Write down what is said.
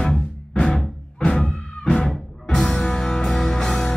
(no speech)